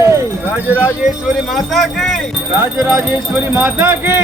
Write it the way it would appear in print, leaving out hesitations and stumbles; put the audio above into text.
రాజరాజేశ్వరి మాతాకి, రాజరాజేశ్వరి మాతాకి.